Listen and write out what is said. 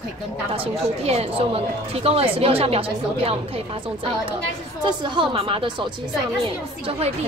表情图片，所以我们提供了16项表情图片，我们可以发送这一个。这时候妈妈的手机上面就会立。